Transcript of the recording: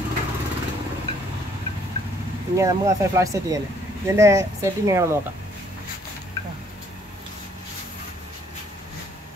ഇങ്ങനെ നമുക്ക് ആ ഫ്ലാഷ് സെറ്റിംഗ് തന്നെ. ഇതിന്റെ സെറ്റിംഗ് എങ്ങനെ നോക്കാം.